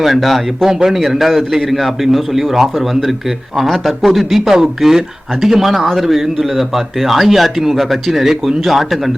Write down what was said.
வேண்டாம், எப்பவும் போல நீங்க ரெண்டாவது இடத்துல இருங்க அப்படின்னு சொல்லி ஒரு ஆஃபர் வந்திருக்கு. ஆனா தற்போது தீபாவுக்கு அதிகமான ஆதரவு எழுந்துள்ளதை பார்த்து அஇஅதிமுக கட்சியினரே கொஞ்சம் ஆட்டம் கண்டு.